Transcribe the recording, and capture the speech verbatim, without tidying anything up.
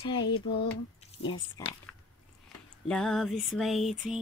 Table. Yes, God. Love is waiting.